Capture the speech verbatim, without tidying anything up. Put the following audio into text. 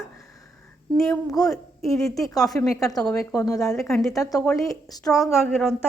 ನಿಮಗೂ ಈ ರೀತಿ ಕಾಫಿ ಮೇಕರ್ ತೊಗೋಬೇಕು ಅನ್ನೋದಾದರೆ ಖಂಡಿತ ತೊಗೊಳ್ಳಿ. ಸ್ಟ್ರಾಂಗ್ ಆಗಿರೋಂಥ.